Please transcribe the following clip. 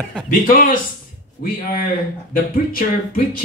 Because we are the preacher preaching.